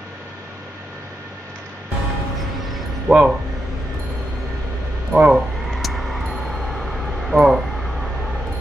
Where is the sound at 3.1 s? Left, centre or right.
Centre.